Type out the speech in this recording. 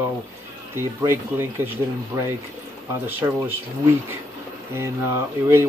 The brake linkage didn't break. The servo is weak, and it really